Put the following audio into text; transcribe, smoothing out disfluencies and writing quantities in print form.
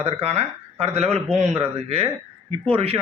அதற்கான அடுத்த லெவலுக்கு போகுங்கிறதுக்கு இப்போ ஒரு விஷயம்.